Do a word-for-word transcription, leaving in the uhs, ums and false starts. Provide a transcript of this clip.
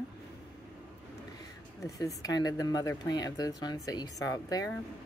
This is kind of the mother plant of those ones that you saw up there.